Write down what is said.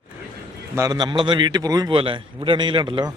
നമ്മളന്ന് വീട്ടിൽ റൂമിൽ പോലെ ഇവിടെ ആണെങ്കിലും ഉണ്ടല്ലോ.